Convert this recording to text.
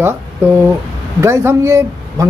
तो गाइस हम ये।